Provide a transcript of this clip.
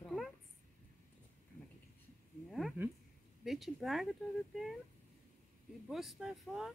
Plaats. Kan ik iets? Ja. Beetje buigen door de benen. Je borst naar voren.